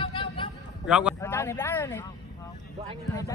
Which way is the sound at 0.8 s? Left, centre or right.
Centre.